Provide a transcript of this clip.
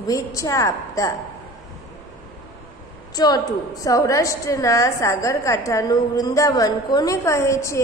શુભેચ્છા આપતા. ચોથું, સૌરાષ્ટ્રના સાગરકાંઠાનું વૃંદાવન કોને કહે છે?